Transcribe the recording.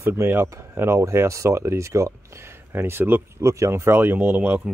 Offered me up an old house site that he's got, and he said, look, young fella, you're more than welcome.